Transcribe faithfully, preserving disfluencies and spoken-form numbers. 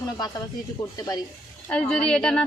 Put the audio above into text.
পাশাপাশি কিছু করতে পারি। আর যদি এটা না।